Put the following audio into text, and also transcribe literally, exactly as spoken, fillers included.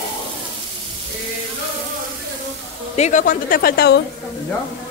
Tico, ¿cuánto te falta vos? ¿Yo?